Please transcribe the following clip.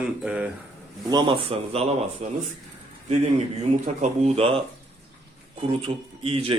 Bulamazsanız, alamazsanız dediğim gibi yumurta kabuğu da kurutup iyice.